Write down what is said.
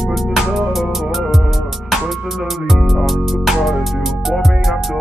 Personally, I'm surprised you want me after.